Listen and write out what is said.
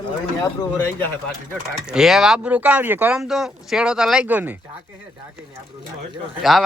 આબરૂ રહી જાય પાછી જો ઢાકે. હે આબરૂ કાં રહી કરમ તો શેડો તો લાગ્યો ને. ઢાકે હે, ઢાકે ની આબરૂ. હા.